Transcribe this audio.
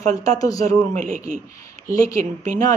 सफलता तो ज़रूर मिलेगी, लेकिन बिना।